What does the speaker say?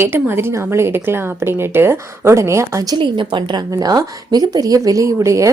ஏற்ற மாதிரி நாமளும் எடுக்கலாம் அப்படின்னுட்டு உடனே அஞ்சலி என்ன பண்றாங்கன்னா மிகப்பெரிய விலையுடைய